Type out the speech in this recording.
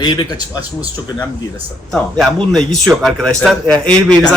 Airbag açıp açmaması çok önemli değil aslında. Tamam. Yani bununla ilgisi yok arkadaşlar. Evet. Yani airbag'inizi